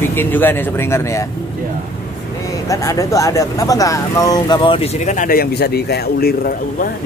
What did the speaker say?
Bikin juga nih Springer nih ya. Iya. Ini kan ada tuh ada. Kenapa nggak mau di sini kan ada yang bisa di kayak ulir apa?